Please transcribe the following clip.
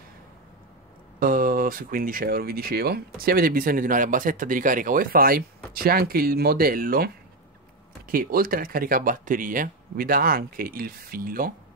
Sui 15 euro vi dicevo. Se avete bisogno di una basetta di ricarica wifi, c'è anche il modello che oltre al caricabatterie vi dà anche il filo.